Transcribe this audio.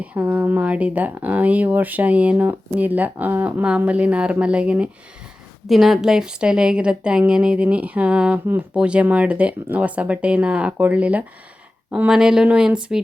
ಮಾಡಿದ. ಈ ವರ್ಷ ಏನೂ ಇಲ್ಲ, ಮಾಮೂಲಿ ನಾರ್ಮಲಾಗೇ ದಿನ ಲೈಫ್ ಸ್ಟೈಲ್ ಹೇಗಿರುತ್ತೆ ಹಂಗೇನೆ ಇದ್ದೀನಿ. ಪೂಜೆ ಮಾಡಿದೆ, ಹೊಸ ಬಟ್ಟೆ ಏನೂ ಹಾಕ್ಕೊಳ್ಳಿಲ್ಲ. ಮನೇಲೂ ಏನು ಸ್ವೀಟ್.